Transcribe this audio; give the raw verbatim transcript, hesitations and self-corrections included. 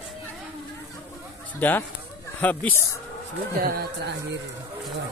Sudah habis. Sudah terakhir.